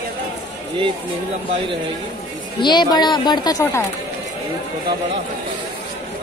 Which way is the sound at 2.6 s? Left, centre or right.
Centre.